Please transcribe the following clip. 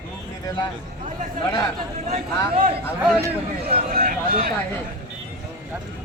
सुरू केलेला लढा हा अविरतपणे चालूच आहे.